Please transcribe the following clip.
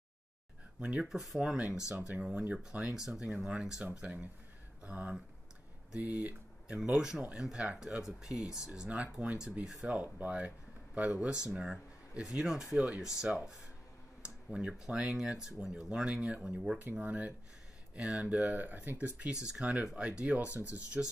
When you're performing something or when you're playing something and learning something, the emotional impact of the piece is not going to be felt by the listener if you don't feel it yourself. When you're playing it, when you're learning it, when you're working on it. And I think this piece is kind of ideal since it's just